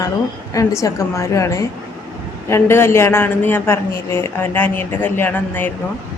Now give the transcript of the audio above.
രണ്ട് ചെക്കന്മാരുമാണ്. രണ്ട് കല്യാണമാണെന്ന് ഞാൻ പറഞ്ഞില്ലേ. അവന്റെ അനിയന്റെ കല്യാണം എന്നായിരുന്നു.